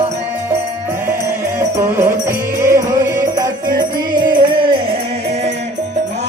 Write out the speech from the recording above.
है। टूटी हुई तस्बीह है।